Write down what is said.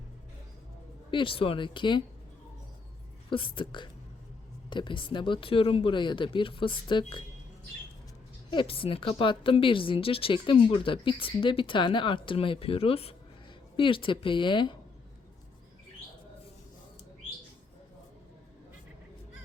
Bir sonraki fıstık tepesine batıyorum. Buraya da bir fıstık. Hepsini kapattım. Bir zincir çektim. Burada bir tane arttırma yapıyoruz. Bir tepeye.